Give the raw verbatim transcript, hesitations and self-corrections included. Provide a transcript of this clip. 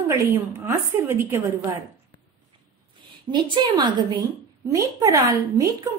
குடும்பங்களையும் ஆசிர்வதிக்க வருவார். நிச்சயமாகவே மீட்பரால் மீட்கும்.